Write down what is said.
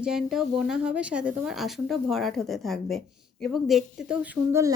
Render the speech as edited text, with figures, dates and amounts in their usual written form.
ডিজাইনটাও বোনা হবে, সাথে তোমার আসনটা ভরাট হতে থাকবে এবং দেখতে তো সুন্দর।